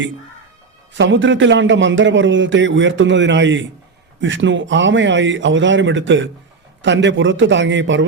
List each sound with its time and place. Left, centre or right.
0.9 s a man's voice: right